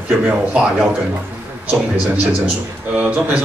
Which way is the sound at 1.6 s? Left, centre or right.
Right.